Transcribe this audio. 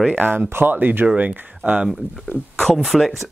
And partly during conflict.